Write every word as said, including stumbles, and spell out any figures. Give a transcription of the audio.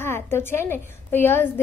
હા, તો છે ને. તો યસ.